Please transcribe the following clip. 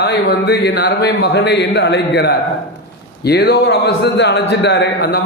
தாய் வந்து என் அருமை மகனே என்று அழைக்கிறார். ஏதோ ஒரு அவசரத்தை அழைச்சிட்டாரு. அந்த.